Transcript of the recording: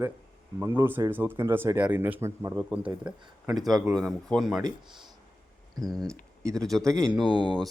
Mangaluru side, south Canara side ಯಾರು investment ಮಾಡಬೇಕು ಅಂತ ಇದ್ದರೆ ಖಂಡಿತವಾಗ್ಲೂ ನಮ್ಗೆ ಫೋನ್ ಮಾಡಿ. ಇದ್ರ ಜೊತೆಗೆ ಇನ್ನೂ.